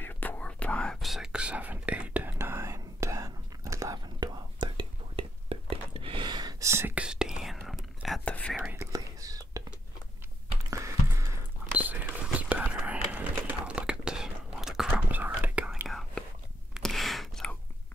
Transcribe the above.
4, 5, 6, 7, 8, 9, 10, 11, 12, 13, 14, 15, 16 at the very least. Let's see if it's better. Oh, look at all the crumbs already coming out. So,